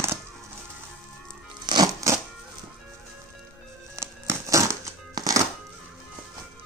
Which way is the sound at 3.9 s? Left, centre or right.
Right.